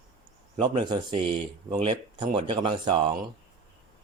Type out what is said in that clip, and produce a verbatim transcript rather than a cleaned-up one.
ลบหนึ่งส่วนสี่วงเล็บทั้งหมดยกกำลังสอง